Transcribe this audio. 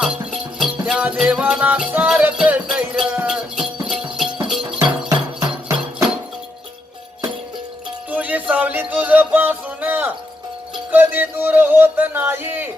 त्या देवाला सार कळतय र. तुझी सावली तुझ पासून कधी दूर होत नाही.